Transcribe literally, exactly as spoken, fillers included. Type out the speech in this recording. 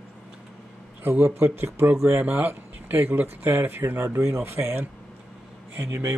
So we'll put the program out. You can take a look at that if you're an Arduino fan, and you may